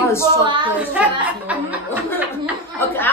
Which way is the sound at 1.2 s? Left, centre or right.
Centre.